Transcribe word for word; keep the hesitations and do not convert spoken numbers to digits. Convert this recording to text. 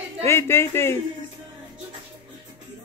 Wait, wait, wait.